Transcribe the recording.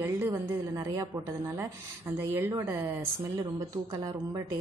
எள்ளு வந்து இதில் நிறையா போட்டதுனால அந்த எள்ளோட ஸ்மெல்லு ரொம்ப தூக்கலாக ரொம்ப.